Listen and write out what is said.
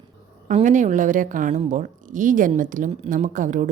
അങ്ങനെയുള്ളവരെ കാണുമ്പോൾ ഈ ജന്മത്തിലും നമുക്കവരോട്.